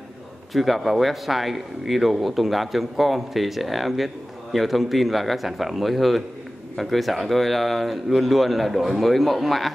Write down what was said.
Truy cập vào website ghi đồ gỗ tùng 8.com thì sẽ biết nhiều thông tin và các sản phẩm mới hơn. Và cơ sở tôi luôn luôn là đổi mới mẫu mã.